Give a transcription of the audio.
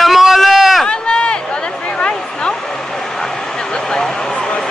Marlon! Marlon! Oh, that's Ray Rice, no? It looks like it.